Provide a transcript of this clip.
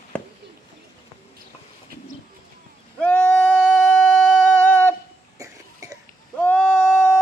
Red!